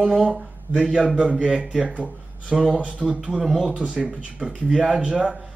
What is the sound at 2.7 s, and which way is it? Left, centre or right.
Speech, right.